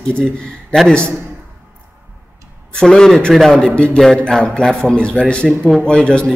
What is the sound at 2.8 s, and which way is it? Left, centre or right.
Speech, centre.